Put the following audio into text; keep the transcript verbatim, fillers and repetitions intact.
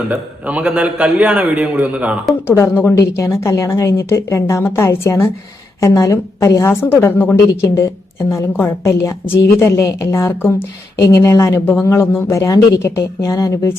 നമുക്ക് എന്തായാലും കല്യാണ വീഡിയോ കൂടി ഒന്ന് കാണാം. തുടർന്നുകൊണ്ടിരിക്കുകയാണ്. കല്യാണം കഴിഞ്ഞിട്ട് രണ്ടാമത്തെ ആഴ്ചയാണ്. എന്നാലും പരിഹാസം തുടർന്നുകൊണ്ടിരിക്കുന്നുണ്ട്. എന്നാലും കുഴപ്പമില്ല, ജീവിതമല്ലേ. എല്ലാവർക്കും ഇങ്ങനെയുള്ള അനുഭവങ്ങളൊന്നും വരാണ്ടിരിക്കട്ടെ. ഞാൻ അനുഭവിച്ച.